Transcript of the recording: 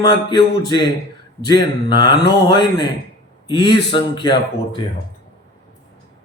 કેવું છે? જે નાનો હોય ને એ સંખ્યા પોતે આપો.